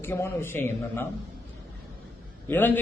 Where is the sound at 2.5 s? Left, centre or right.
Centre.